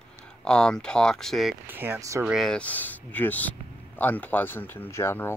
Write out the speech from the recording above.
Toxic, cancerous, just unpleasant in general.